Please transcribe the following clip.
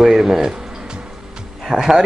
Wait a minute. How